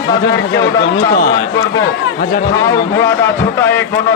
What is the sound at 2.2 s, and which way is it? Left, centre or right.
Speech, left.